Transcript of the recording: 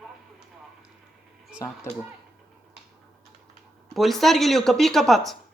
Saat de bu. Polisler geliyor, kapıyı kapat.